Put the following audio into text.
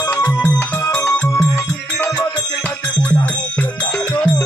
இந்திரலோகத்தில் வந்து உலாவும் பெண்ணானோ.